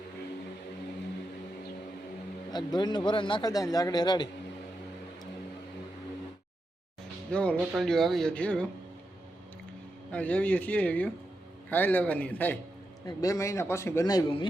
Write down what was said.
આ ધોઈનું ભરે નાખી દે ને લાકડી રાડી. જો લોટલીઓ આવી થયું, આ જેવી થયું એવી ખાઈ લેવાની થાય. 1-2 મહિના પછી બનાવ્યું મેં.